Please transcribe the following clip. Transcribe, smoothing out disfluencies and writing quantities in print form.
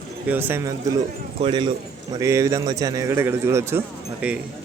వ్యవసాయం ఎద్దులు, కోడెలు మరి ఏ విధంగా వచ్చాయనేది కూడా ఇక్కడ చూడొచ్చు. మరి.